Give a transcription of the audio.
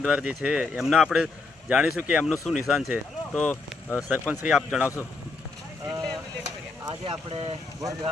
ઉમેદવાર જે છે એમના આપણે જાણીશું કે એમનું શું નિશાન છે. તો સરપંચશ્રી, આપ જણાવશો. આજે આપણે.